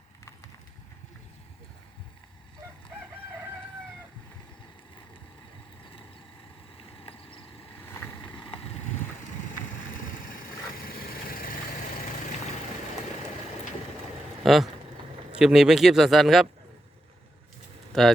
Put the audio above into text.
คลิปนี้เป็นคลิปสั้นๆครับ